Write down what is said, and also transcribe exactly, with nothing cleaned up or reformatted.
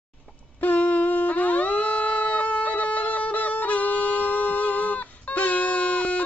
(no speech)